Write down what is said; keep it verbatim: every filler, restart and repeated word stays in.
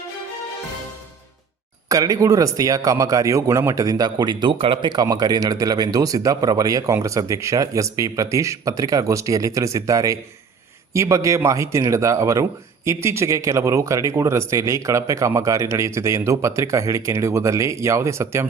ಕರಡಿಗೋಡು ರಸ್ತೆಯ ಕಾಮಗಾರಿಯು ಗುಣಮಟ್ಟದಿಂದ ಕೂಡಿದ್ದು, ಕಳಪೆ ಕಾಮಗಾರಿ ನಡೆದಿಲ್ಲವೆಂದು ಸಿದ್ದಾಪುರ ವಲಯ ಕಾಂಗ್ರೆಸ್ ಅಧ್ಯಕ್ಷ ಎಸ್ಪಿ ಪ್ರತೀಶ್ ಪತ್ರಿಕಾಗೋಷ್ಠಿಯಲ್ಲಿ ತಿಳಿಸಿದ್ದಾರೆ. ಈ ಬಗ್ಗೆ ಮಾಹಿತಿ ನೀಡಿದ ಅವರು, ಇತ್ತೀಚೆಗೆ ಕೆಲವರು ಕರಡಿಗೋಡು ರಸ್ತೆಯಲ್ಲಿ ಕಳಪೆ ಕಾಮಗಾರಿ ನಡೆಯುತ್ತಿದೆ ಎಂದು ಪತ್ರಿಕಾ ಹೇಳಿಕೆ ನೀಡುವುದರಲ್ಲಿ ಯಾವುದೇ ಸತ್ಯಾಂಶ.